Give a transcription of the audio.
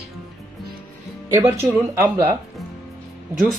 এবার চলুন আমরা জুস।